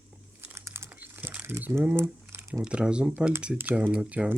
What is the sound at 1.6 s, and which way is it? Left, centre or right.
Speech, right.